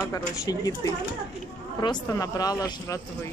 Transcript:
Короче, еды. Просто набрала жратвы.